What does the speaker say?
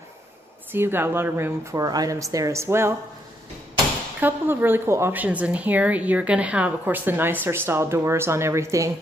So you've got a lot of room for items there as well. A couple of really cool options in here. You're gonna have, of course, the nicer style doors on everything.